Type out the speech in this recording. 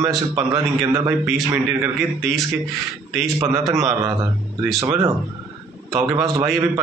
मैं सिर्फ 15 दिन के अंदर भाई पेस मेंटेन करके 23 के 23-15 तक मार रहा था, समझ रहे हो। तो आपके पास तो भाई अभी।